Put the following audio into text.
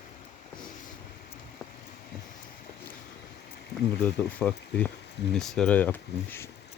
Burada da ufak bir mini sera yapılmış.